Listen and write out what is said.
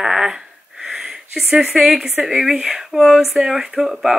Just some things that maybe while I was there I thought about.